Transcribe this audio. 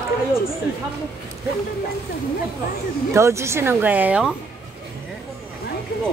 더 주시는 거예요?